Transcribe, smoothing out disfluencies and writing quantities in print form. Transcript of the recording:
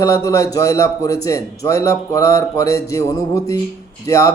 খেলাধুলায় জয়লাভ করেছেন, জয়লাভ করার পরে যে অনুভূতি, যে।